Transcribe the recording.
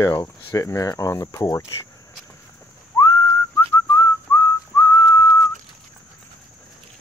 Sitting there on the porch.